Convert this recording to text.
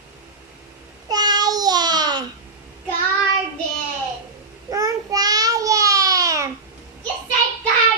Fire. Garden. No fire. You said garden.